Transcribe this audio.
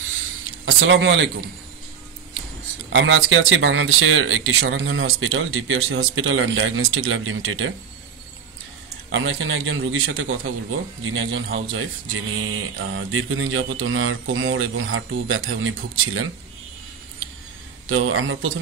আসসালামু আলাইকুম। আমরা আজকে আছি বাংলাদেশের একটি স্বনামধন্য hospital DPRC hospital and diagnostic lab লিমিটেডে। আমরা এখানে একজন রোগীর সাথে কথা বলবো, যিনি একজন হাউসওয়াইফ, যিনি দীর্ঘদিন যাবত ওনার কোমর এবং হাঁটু ব্যথায় উনি ভুগছিলেন। তো আমরা প্রথমে